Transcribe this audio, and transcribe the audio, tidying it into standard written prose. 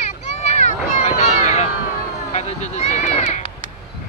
开灯了没了？开灯就是结束。